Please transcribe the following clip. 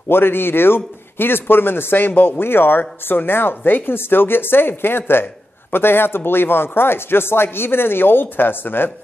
What did he do? He just put them in the same boat we are, so now they can still get saved, can't they? But they have to believe on Christ. Just like even in the Old Testament,